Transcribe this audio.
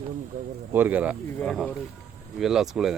ಓರ್ಗರ. ಹಾಂ, ಇವೆಲ್ಲ ಹಸುಗಳೇನೆ.